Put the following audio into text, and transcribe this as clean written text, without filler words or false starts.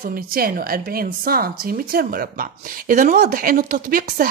1240 سنتيمتر مربع. إذا واضح إنه التطبيق سهل.